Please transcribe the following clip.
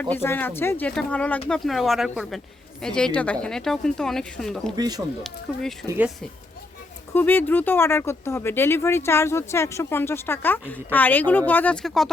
Design আছে, যেটা ভালো লাগবে আপনারা অর্ডার করবেন। এই যে এটা দেখেন, এটাও কিন্তু অনেক সুন্দর, খুবই সুন্দর, খুবই সুন্দর, ঠিক আছে। খুবই দ্রুত অর্ডার করতে হবে। ডেলিভারি চার্জ হচ্ছে 150 টাকা। আর এগুলো গজ আজকে কত?